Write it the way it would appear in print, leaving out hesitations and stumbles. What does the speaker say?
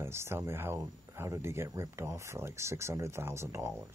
Tell me how did he get ripped off for like $600,000?